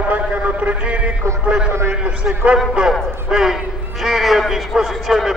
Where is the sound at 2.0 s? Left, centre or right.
Centre.